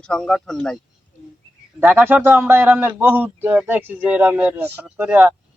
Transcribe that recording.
সংগঠন নাই। ঢাকা শহর তো আমরা এরামের বহুত দেখছি যে এরামের খরচ করিয়া।